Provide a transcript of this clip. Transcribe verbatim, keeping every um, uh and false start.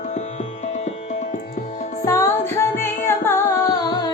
ಸಾಧನೆಯ.